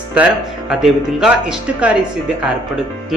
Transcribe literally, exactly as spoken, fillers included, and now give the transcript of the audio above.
అదేవిధంగా ఇష్టకార్య సిద్ధి ఏర్పడుతుంది.